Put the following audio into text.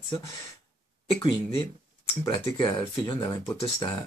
E quindi in pratica il figlio andava in potestà.